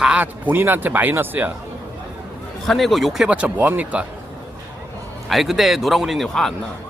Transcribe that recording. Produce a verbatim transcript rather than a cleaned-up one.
다 본인한테 마이너스야. 화내고 욕해봤자 뭐합니까? 아니, 근데 노랑우리님 화 안 나.